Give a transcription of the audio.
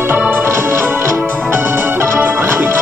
(no speech)